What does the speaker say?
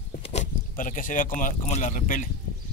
Para que se vea cómo la repele.